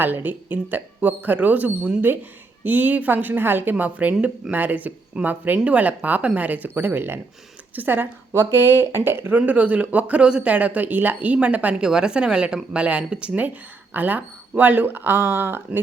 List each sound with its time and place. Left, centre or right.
0.0 s speech: right
9.5 s speech: right
11.8 s speech: centre; by 15.8 s right